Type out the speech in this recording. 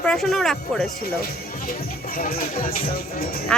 অন্নপ্রাশনেও রাগ করেছিল।